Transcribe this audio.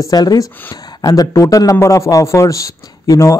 Salaries, and the total number of offers,